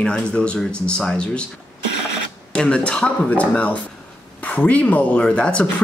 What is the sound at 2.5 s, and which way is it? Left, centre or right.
Speech, centre.